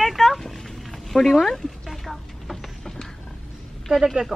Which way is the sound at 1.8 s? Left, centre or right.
Centre.